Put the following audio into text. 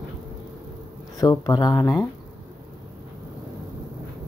சூப்பரான.